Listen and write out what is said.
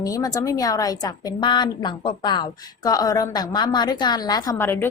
นี้มันจะไม่มีอะไรจากเป็นบ้านหลังเปล่าๆก็เริ่มแต่งบ้านมาด้วยกันและทำอะไรด้วย